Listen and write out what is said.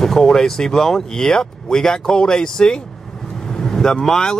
Cold AC blowing. Yep, we got cold AC. The mileage.